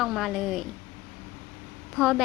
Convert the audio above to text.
ออกมาเลย พอแบ